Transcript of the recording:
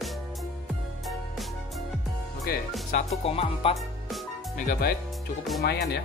Oke, 1,4 MB cukup lumayan ya.